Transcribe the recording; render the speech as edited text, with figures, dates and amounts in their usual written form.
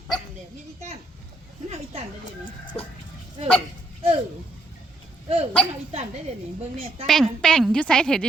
เดี๋ยวมีอีตัน มันเอาอีตันได้เดี๋ยวนี้ เออ เออ เออ มันเอาอีตันได้เดี๋ยวนี้ เบิ่งแน่ตา แป้ง แป้งอยู่ไสเถอะ